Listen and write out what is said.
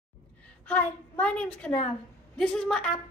Hi, my name's Kanav. This is my app,